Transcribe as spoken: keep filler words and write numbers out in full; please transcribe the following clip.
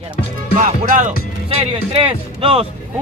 Va, jurado. Serio, en tres, dos, uno.